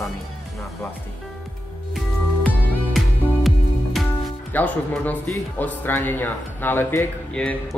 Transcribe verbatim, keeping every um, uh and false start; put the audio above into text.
Na plasty. Ďalšou z možností odstránenia nálepiek je